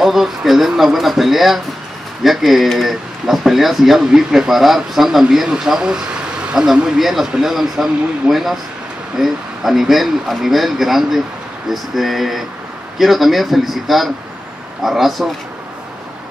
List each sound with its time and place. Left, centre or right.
0.0 s speech: centre